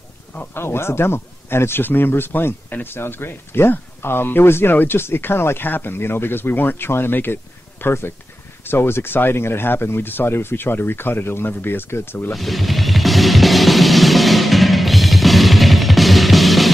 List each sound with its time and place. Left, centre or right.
0.3 s speech: left
0.7 s speech: left
12.4 s music: centre